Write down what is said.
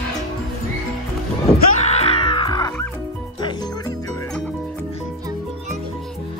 Hey, what are you doing?